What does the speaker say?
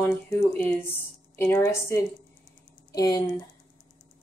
Who is interested in